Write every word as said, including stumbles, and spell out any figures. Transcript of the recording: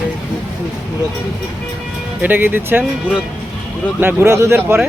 এটা কি দিচ্ছেন? না, গুঁড়া দুধের পরে।